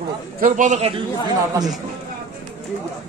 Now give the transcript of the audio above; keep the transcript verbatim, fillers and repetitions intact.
फिर बाद का ड्यूटी।